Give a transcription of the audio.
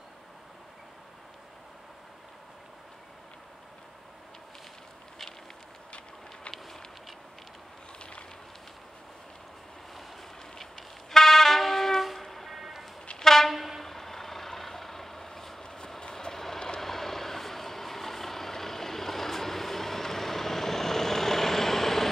(no speech)